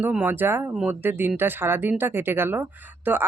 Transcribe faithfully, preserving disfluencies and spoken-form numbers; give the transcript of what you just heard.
মজার মধ্যে দিনটা, সারা দিনটা কেটে গেল। তো।